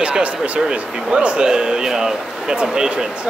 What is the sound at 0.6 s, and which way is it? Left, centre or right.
Speech, right.